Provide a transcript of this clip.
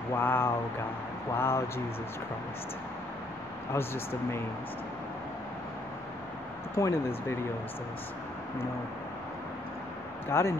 Wow, God. Wow, Jesus Christ. I was just amazed. The point of this video is this, God and